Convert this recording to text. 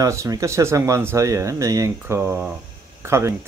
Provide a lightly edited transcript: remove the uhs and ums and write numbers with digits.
안녕하십니까. 세상만사의 명앵커 카빙.